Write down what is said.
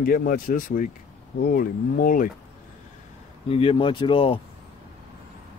Get much this week. Holy moly. You get much at all.